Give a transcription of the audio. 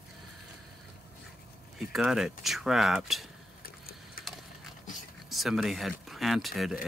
He got it trapped. Somebody had planted